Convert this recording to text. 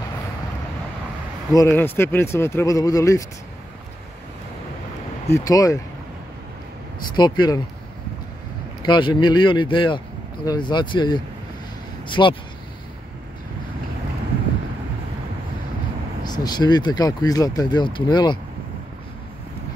Gore na stepenicama je trebao da bude lift. I to je stopirano. Kaže, milion ideja, realizacija je slaba. Sad će vidite kako izgleda taj deo tunela.